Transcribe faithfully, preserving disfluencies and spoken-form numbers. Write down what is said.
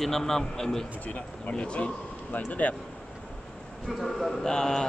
Trên năm năm bảy mươi mười chín, vành rất đẹp. Chúng ta.